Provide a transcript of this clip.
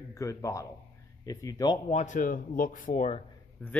Good bottle. If you don't want to look for